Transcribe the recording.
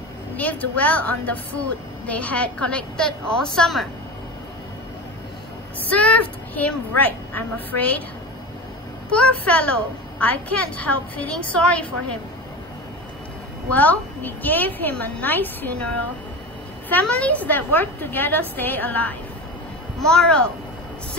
Lived well on the food they had collected all summer. Served him right, I'm afraid. Poor fellow, I can't help feeling sorry for him. Well, we gave him a nice funeral. Families that work together stay alive. Moral.